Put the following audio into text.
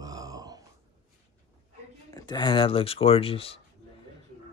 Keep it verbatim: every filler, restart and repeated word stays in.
Wow. Damn, that looks gorgeous.